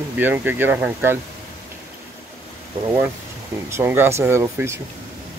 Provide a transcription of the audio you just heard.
Vieron que quiere arrancar. Pero bueno, son gases del oficio.